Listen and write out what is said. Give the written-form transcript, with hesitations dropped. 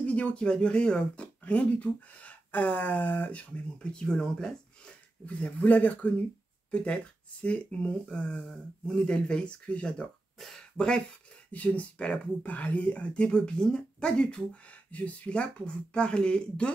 Vidéo qui va durer rien du tout. Je remets mon petit volant en place. Vous l'avez reconnu, peut-être. C'est mon Edelweiss que j'adore. Bref, je ne suis pas là pour vous parler des bobines, pas du tout. Je suis là pour vous parler de